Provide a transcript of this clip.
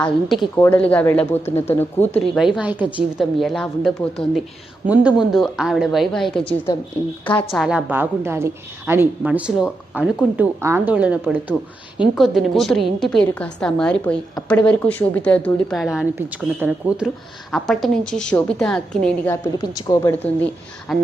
ఆ ఇంటికి కోడలుగా వెళ్ళబోతున్న తన కూతురి వైవాహిక జీవితం ఎలా ఉండబోతోంది, ముందు ముందు ఆవిడ వైవాహిక జీవితం ఇంకా చాలా బాగుండాలి అని మనసులో అనుకుంటూ ఆందోళన పడుతూ ఇంకొద్ది కూతురు ఇంటి పేరు కాస్త మారిపోయి అప్పటి వరకు శోభిత ధూళిపాళ అనిపించుకున్న తన కూతురు అప్పటి నుంచి శోభిత అక్కినేనిగా పిలిపించుకోబడుతుంది.